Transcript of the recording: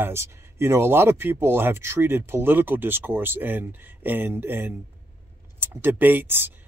You know, a lot of people have treated political discourse and debates.